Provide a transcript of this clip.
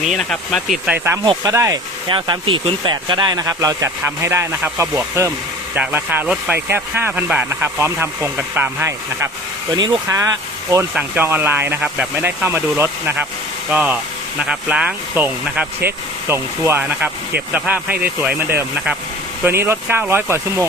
นี้นะครับมาติดใส่ 36 ก็ได้ L 3408ก็ได้นะครับ เราจัดทำให้ได้นะครับ ก็บวกเพิ่มจากราคารถไปแค่ 5,000 บาทนะครับ พร้อมทำกรงกันปาล์มให้นะครับ ตัวนี้ลูกค้าโอนสั่งจองออนไลน์นะครับ แบบไม่ได้เข้ามาดูรถนะครับ ก็นะครับล้างส่งนะครับ เช็คส่งชัวร์นะครับ เก็บสภาพให้สวยๆเหมือนเดิมนะครับ ตัวนี้รถ 900 กว่าชั่วโมง